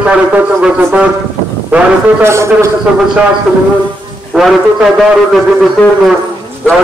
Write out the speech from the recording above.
Oare toți învățători? Oare toți au putere să săvârșească minuni? Oare toți au darurile vindecărilor? Oare